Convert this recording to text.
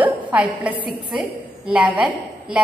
5 plus 6 11.